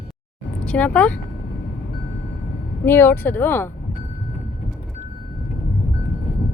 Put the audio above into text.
ಚಿನ್ನಪ್ಪ, ನೀವೇ ಓಡಿಸೋದು?